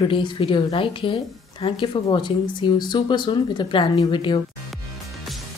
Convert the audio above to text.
Today's video right here. Thank you for watching. See you super soon with a brand new video.